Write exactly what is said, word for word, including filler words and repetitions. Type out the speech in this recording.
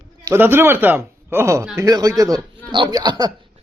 ও দাদুরে মারতাম। ও কইতে তো।